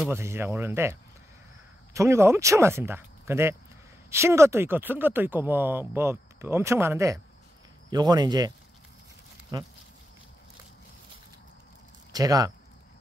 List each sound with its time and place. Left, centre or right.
0.0 s speech: centre
2.0 s speech: centre
12.1 s speech: centre